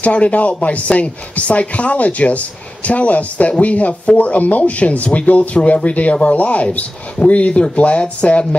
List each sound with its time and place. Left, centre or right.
0.0 s speech: left
8.2 s speech: left